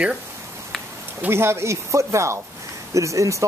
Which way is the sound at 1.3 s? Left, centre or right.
Right.